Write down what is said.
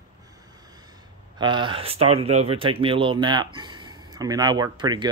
Start it over, take me a little nap. I mean, I work pretty good.